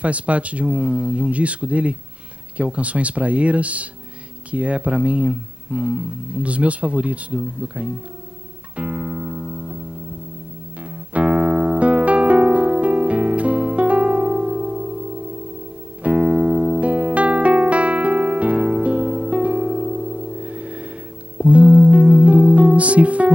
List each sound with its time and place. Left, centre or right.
0.0 s speech: right
8.7 s music: right
11.1 s music: right
16.0 s music: right